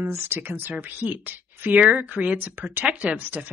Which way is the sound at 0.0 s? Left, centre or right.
Right.